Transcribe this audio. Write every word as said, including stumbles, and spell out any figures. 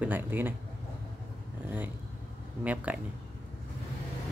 Bên này cũng thế này. Đấy, mép cạnh này.